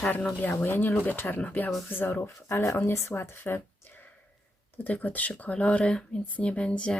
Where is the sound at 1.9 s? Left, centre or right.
Left.